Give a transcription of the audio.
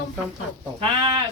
ส้มผักตบ ห้า